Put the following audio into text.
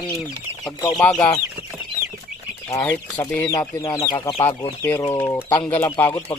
Pagka umaga, kahit sabihin natin na nakakapagod, pero tanggal ang pagod pag